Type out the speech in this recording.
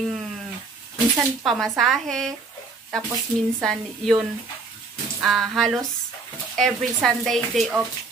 Minsan pamasahe, tapos minsan yun, halos every Sunday day off.